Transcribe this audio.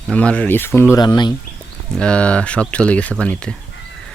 আমার স্পুন লুর আর নাই, সব চলে গেছে পানিতে।